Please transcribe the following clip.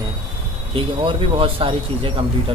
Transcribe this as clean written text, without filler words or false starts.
ठीक है, और भी बहुत सारी चीज़ें कंप्यूटर।